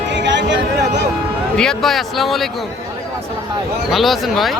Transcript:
রিয়াদ ভাই, আসসালামু আলাইকুম, ভালো আছেন ভাই?